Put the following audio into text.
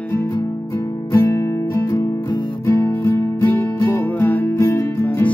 Before I knew my